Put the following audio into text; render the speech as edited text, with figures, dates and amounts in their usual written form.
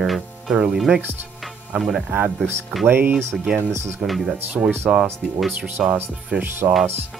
Thoroughly mixed. I'm going to add this glaze. Again, this is going to be that soy sauce, the oyster sauce, the fish sauce.